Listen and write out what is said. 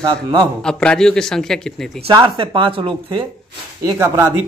साथ न हो। अपराधियों की संख्या कितनी थी? 4 से 5 लोग थे। एक अपराधी।